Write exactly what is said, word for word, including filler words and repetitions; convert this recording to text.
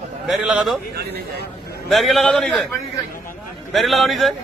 Barrier लगा दो, barrier लगा दो नीचे, बैरियर लगाओ नीचे।